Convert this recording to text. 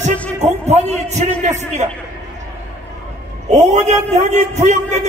공판이 진행됐습니다. 5년형이 구형된.